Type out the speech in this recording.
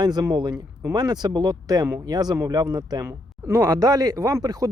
Замовленні. У мене це було Temu. Я замовляв на Temu. Ну а далі вам приходить.